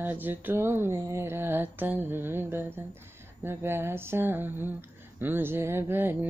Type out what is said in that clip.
आज तू मेरा तन बदन, मैं प्यासा हूँ, मुझे भर।